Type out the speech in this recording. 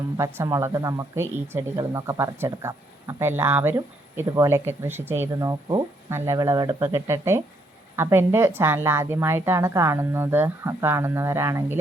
പച്ചമുളക് നമുക്ക് ഈ ചെടികളിൽ നിന്നൊക്കെ പറിച്ചെടുക്കാം. അപ്പോൾ എല്ലാവരും ഇതുപോലെയൊക്കെ കൃഷി ചെയ്ത് നോക്കൂ, നല്ല വിളവെടുപ്പ് കിട്ടട്ടെ. അപ്പോൾ എന്റെ ചാനൽ ആദ്യമായിട്ടാണ് കാണുന്നവരാണെങ്കിൽ.